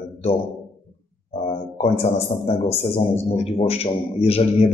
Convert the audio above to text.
Do końca następnego sezonu z możliwością, jeżeli nie